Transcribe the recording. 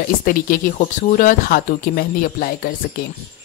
इस तरीके की खूबसूरत हाथों की मेहंदी अप्लाई कर सकें।